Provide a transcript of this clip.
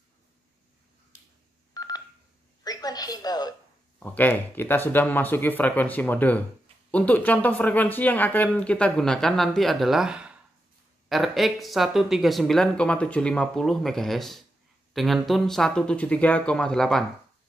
Frequency mode. Oke, kita sudah memasuki frekuensi mode. Untuk contoh frekuensi yang akan kita gunakan nanti adalah RX 139,750 MHz dengan tune 173,8.